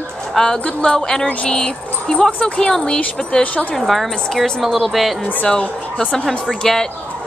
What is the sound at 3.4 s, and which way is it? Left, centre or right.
Speech, left.